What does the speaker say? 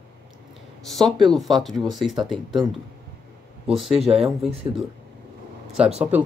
Só pelo fato de você estar tentando, você já é um vencedor. Sabe? Só pelo